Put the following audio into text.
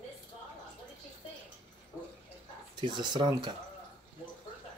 Ты засранка.